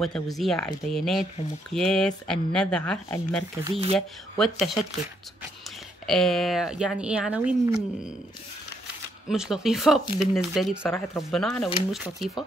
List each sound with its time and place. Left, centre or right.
0.0 s speech: centre
3.6 s speech: right
4.4 s speech: centre
6.0 s speech: centre
9.3 s speech: centre